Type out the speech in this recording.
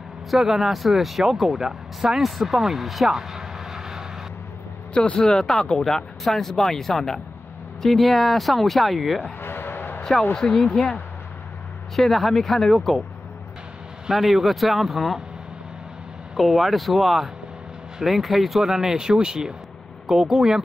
这个呢是小狗的，30磅以下；这个是大狗的，30磅以上的。今天上午下雨，下午是阴天，现在还没看到有狗。那里有个遮阳棚，狗玩的时候啊，人可以坐在那里休息。狗公园。